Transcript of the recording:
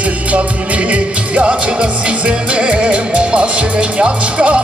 Zbavili, ja će da si zeme, moma sevenjačka.